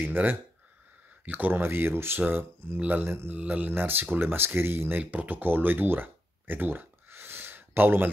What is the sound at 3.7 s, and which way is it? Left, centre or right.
Speech, right.